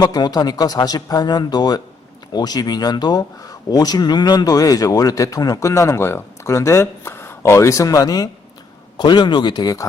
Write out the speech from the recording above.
밖에 못하니까 48년도, 52년도, 56년도에 이제 원래 대통령 끝나는 거예요. 그런데 이승만이 권력욕이 되게